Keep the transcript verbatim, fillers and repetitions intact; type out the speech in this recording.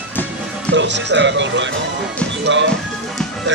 都是在讲来讲，